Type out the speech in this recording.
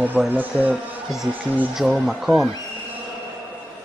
با علت ضیقی جا و مکان.